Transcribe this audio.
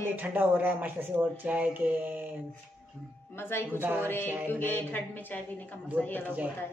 ठंडा हो रहा है माशाल्लाह से, और चाय के मज़ा ही कुछ और है, क्योंकि ठंड में चाय पीने का मज़ा ही अलग होता है।